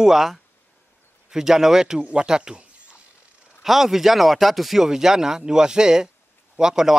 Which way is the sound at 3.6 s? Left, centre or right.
Centre.